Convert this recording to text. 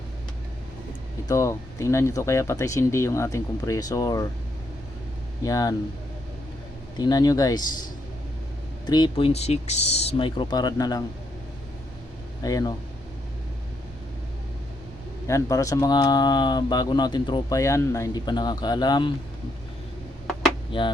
Ito, tingnan nyo to, kaya patay sindi yung ating compressor. Yan. Tingnan nyo guys. 3.6 microfarad na lang. Ayan o. Yan, para sa mga bago natin tropa yan na hindi pa nakakaalam. Yan.